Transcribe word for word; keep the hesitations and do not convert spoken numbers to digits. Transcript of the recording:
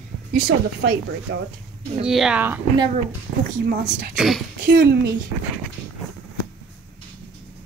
You saw the fight break out. Yeah. Whenever Cookie Monster tried to kill me.